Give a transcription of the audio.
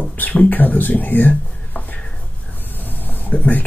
Three colours in here that make